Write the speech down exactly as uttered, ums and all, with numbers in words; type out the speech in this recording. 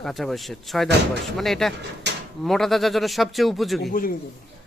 কাঁচা বয়সের, ছয় দাঁত বয়স, মানে এটা মোটা তাজার জন্য সবচেয়ে উপযোগী। উপযোগী গরু।